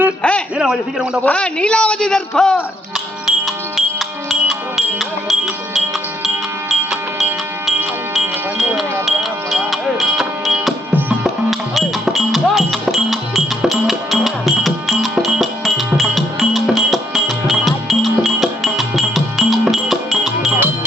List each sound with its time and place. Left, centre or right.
0.2 s a man's voice: centre
0.6 s a man's voice: centre
1.2 s a man's voice: centre
3.2 s music: centre
4.9 s music: centre
8.1 s wind chime: centre
11.7 s music: centre